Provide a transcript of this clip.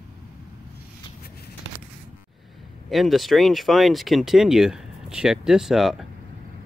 And the strange finds continue. Check this out.